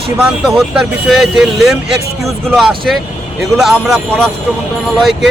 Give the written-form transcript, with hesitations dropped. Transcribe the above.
সীমান্ত হত্যার বিষয়ে যে লেম এক্সকিউজগুলো আসে, এগুলো আমরা পররাষ্ট্র মন্ত্রণালয়কে।